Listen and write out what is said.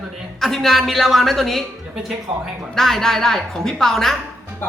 อ่ะทีมงานมีรางวัลไหมตัวนี้ เดี๋ยวไปเช็คของให้ก่อน ได้ได้ได้ของพี่เปานะ